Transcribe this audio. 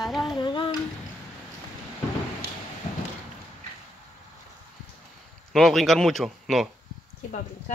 No va a brincar mucho, no. Sí va a brincar.